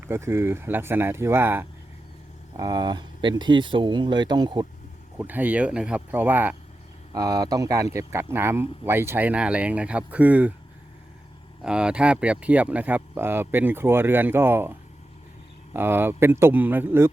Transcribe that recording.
ก็คือลักษณะที่ว่า เป็นที่สูงเลยต้องขุดให้เยอะนะครับ เพราะว่า ต้องการเก็บกักน้ำไว้ใช้หน้าแล้งนะครับ คือ ถ้าเปรียบเทียบนะครับเป็นครัวเรือนก็ เป็นตุ่มหรือ